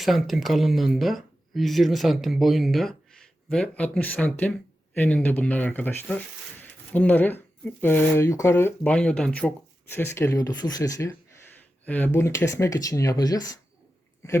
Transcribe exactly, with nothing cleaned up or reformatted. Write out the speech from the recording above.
Santim kalınlığında, yüz yirmi santim boyunda ve altmış santim eninde bunlar arkadaşlar. Bunları e, yukarı banyodan çok ses geliyordu, su sesi. E, bunu kesmek için yapacağız. Hep